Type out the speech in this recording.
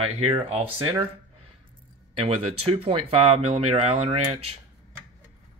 Right here off center, and with a 2.5 millimeter Allen wrench,